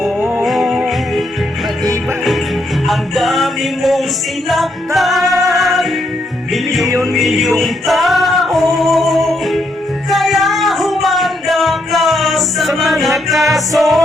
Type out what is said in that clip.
Ang dami mong sinaktan, milyon-milyong tao. Kaya humanda ka sa mga kaso.